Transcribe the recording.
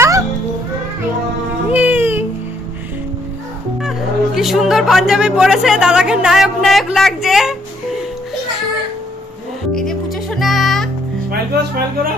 কি সুন্দর পাঞ্জাবি পরেছে, দাদাকে নায়ক নায়ক লাগছে। এই যে পুচু সোনা, স্মাইল করো, স্মাইল করো।